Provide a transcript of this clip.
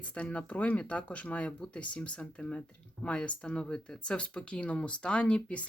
Відстань на проймі також має бути 7 см. Має становити. Це в спокійному стані, після.